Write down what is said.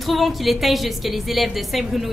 Trouvons qu'il est injuste que les élèves de Saint-Bruno.